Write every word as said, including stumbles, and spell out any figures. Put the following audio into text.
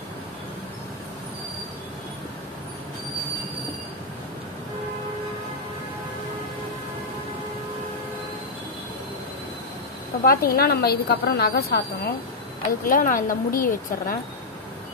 இப்போ பார்த்தீங்கன்னா நம்ம இதுக்கப்புறம் நகை சாத்தணும். அதுக்குள்ளே நான் இந்த முடியை வச்சிடுறேன்.